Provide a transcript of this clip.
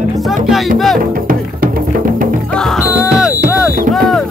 Sangkai me.